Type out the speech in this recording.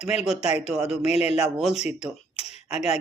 ಮೇಲೆ ಗೊತ್ತಾಯಿತು ಅದು ಮೇಲೆಲ್ಲ ಹೋಲ್ಸಿತ್ತು. ಹಾಗಾಗಿ.